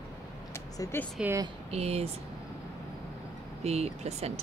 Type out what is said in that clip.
So this here is the placenta.